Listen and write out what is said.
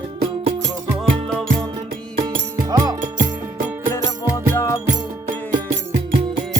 দুঃখ হলো বন্দি, দুঃখের বোঝা বুকে নিয়ে।